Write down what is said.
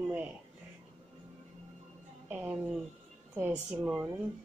Work. Thursday morning.